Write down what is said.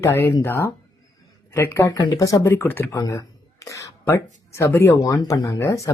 ஆயிருந்தா red card கண்டிப்பாக சபரி கொடுத்துருப்பாங்க. பட் சபரியை வார்ன் பண்ணாங்க.